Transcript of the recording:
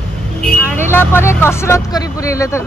ଆଣିଲା ପରେ କସରତ କରି ପୁରେଇଲେ ତାକୁ।